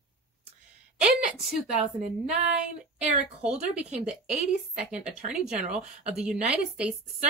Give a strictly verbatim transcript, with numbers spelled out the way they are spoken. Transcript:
In two thousand nine, Eric Holder became the eighty-second Attorney General of the United States,